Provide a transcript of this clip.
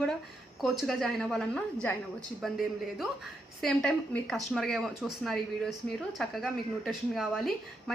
కూడా కోచ్గా జాయిన్ అవ్వాలన్నా జాయిన్ అవ్వచ్చు, ఇబ్బంది ఏం లేదు. సేమ్ టైం మీరు కస్టమర్గా చూస్తున్నారు ఈ వీడియోస్, మీరు చక్కగా మీకు న్యూట్రిషన్ కావాలి.